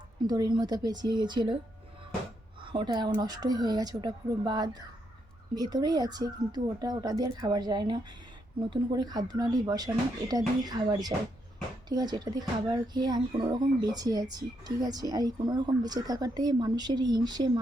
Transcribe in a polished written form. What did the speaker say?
দড়ির মতো পেঁচিয়ে গেছিলো, ওটা নষ্টই হয়ে গেছে, ওটা পুরো বাদ, ভেতরেই আছে, কিন্তু ওটা দিয়ে আর খাবার যায় না। নতুন করে খাদ্যনালী বসানো, এটা দিয়ে খাবার যায়, ঠিক আছে। এটা দিয়ে খাবার খেয়ে আমি কোনো রকম বেঁচে আছি, ঠিক আছে। আর এই কোনো রকম বেঁচে থাকাতেই মানুষের হিংসে।